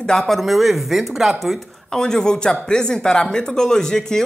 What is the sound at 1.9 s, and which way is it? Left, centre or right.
Speech, centre.